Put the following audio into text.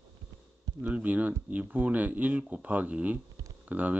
넓이는 2분의 1 곱하기 그 다음에.